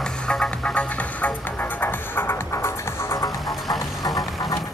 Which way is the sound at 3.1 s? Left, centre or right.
Left.